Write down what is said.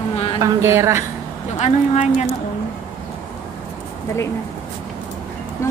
Ano Panggera. Yung ano yung nga niya noon. Dali na.